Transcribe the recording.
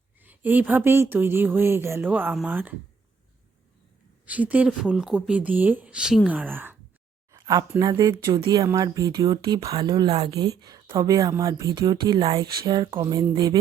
এইভাবেই তৈরি হয়ে গেল আমার শীতের ফুলকপি দিয়ে সিঙাড়া। আপনাদের যদি আমার ভিডিওটি ভালো লাগে তবে আমার ভিডিওটি like, share, comment দেবে।